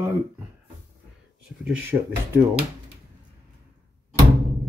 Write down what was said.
So if I just shut this door.